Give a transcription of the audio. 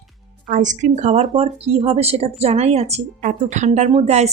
Ice cream খাওয়ার পর কী হবে সেটা তো জানাই আছে, এত ঠান্ডার মধ্যে।